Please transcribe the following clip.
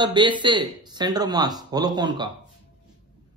Base से centre of mass होलोकोन का।